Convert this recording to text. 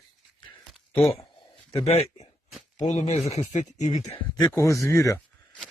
То тебе полум'я захистить і від дикого звіря.